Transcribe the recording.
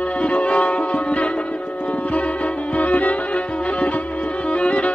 (no speech)